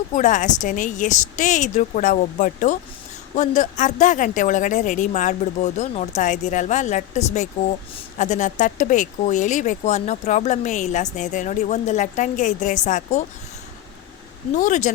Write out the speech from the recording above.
ಕೂಡ ಅಷ್ಟೇ, ಎಷ್ಟೇ ಇದ್ದರೂ ಕೂಡ ಒಬ್ಬಟ್ಟು ಒಂದು ಅರ್ಧ ಗಂಟೆ ಒಳಗಡೆ ರೆಡಿ ಮಾಡಿಬಿಡ್ಬೋದು. ನೋಡ್ತಾ ಇದ್ದೀರಲ್ವ, ಲಟ್ಟಿಸ್ಬೇಕು, ಅದನ್ನು ತಟ್ಟಬೇಕು, ಎಳಿಬೇಕು ಅನ್ನೋ ಪ್ರಾಬ್ಲಮ್ಮೇ ಇಲ್ಲ ಸ್ನೇಹಿತರೆ. ನೋಡಿ, ಒಂದು ಲಟ್ಟಣಿಗೆ ಇದ್ದರೆ ಸಾಕು, 100 ಜನ.